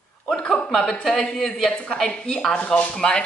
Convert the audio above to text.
Und guckt mal bitte, hier, sie hat sogar ein IA drauf gemalt.